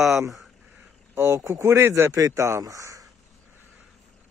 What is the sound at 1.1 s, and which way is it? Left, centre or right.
Speech, right.